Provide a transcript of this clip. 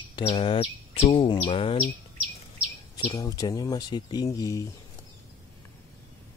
Padat, cuman curah hujannya masih tinggi.